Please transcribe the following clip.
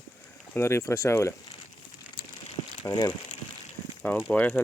ഒന്ന് റീഫ്രഷ് ആവുമല്ലോ. അങ്ങനെയാണ്. അവൻ പോയ സ്ഥലം.